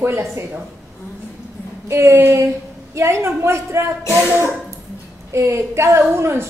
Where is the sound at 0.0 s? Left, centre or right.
Right.